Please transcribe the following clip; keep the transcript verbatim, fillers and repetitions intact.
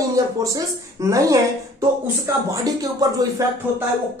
Linear forces नहीं है, तो उसका बॉडी के ऊपर जो इफेक्ट होता है वो।